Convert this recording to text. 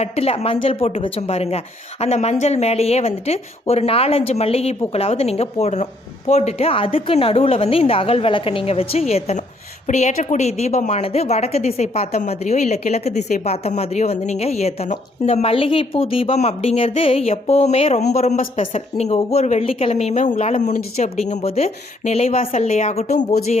தட்டில் மஞ்சள் போட்டு வச்சோம் பாருங்கள், அந்த மஞ்சள் மேலேயே வந்துட்டு ஒரு 4-5 மல்லிகை பூக்களாவது நீங்கள் போடணும். போட்டுட்டு அதுக்கு நடுவில் வந்து இந்த அகல் விளக்கை நீங்கள் வச்சு ஏற்றணும். இப்படி ஏற்றக்கூடிய தீபமானது வடக்கு திசை பார்த்த மாதிரியோ இல்லை கிழக்கு திசை பார்த்த மாதிரியோ வந்து நீங்கள் ஏற்றணும். இந்த மல்லிகைப்பூ தீபம் அப்படிங்கிறது எப்போவுமே ரொம்ப ரொம்ப ஸ்பெஷல். நீங்கள் ஒவ்வொரு வெள்ளிக்கிழமையுமே உங்களால் முடிஞ்சிச்சு அப்படிங்கும்போது நிலைவாசல்லையாகட்டும் பூஜை